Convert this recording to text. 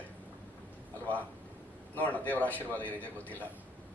ಅಲ್ವಾ? ನೋಡೋಣ, ದೇವರ ಆಶೀರ್ವಾದ ಏನಿದೆ ಗೊತ್ತಿಲ್ಲ.